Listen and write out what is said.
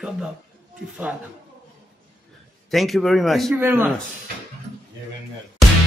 Kebab Tifana. Thank you very much. Thank you very much.